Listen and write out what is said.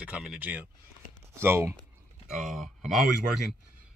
To come in the gym. So I'm always working.